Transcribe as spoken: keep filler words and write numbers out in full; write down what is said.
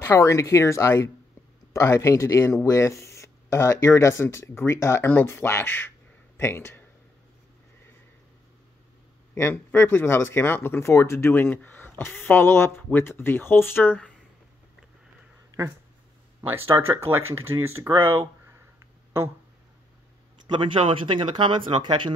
Power indicators I, I painted in with uh, iridescent green, uh, Emerald Flash paint. And very pleased with how this came out. Looking forward to doing a follow-up with the holster. My Star Trek collection continues to grow. Oh, let me know what you think in the comments, and I'll catch you in the